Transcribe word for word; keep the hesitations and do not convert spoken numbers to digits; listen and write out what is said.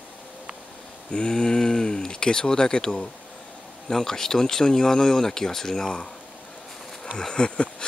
うーん、行けそうだけど、なんか人んちの庭のような気がするな。